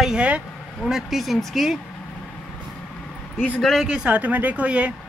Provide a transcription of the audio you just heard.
है 29 इंच की। इस गले के साथ में देखो ये।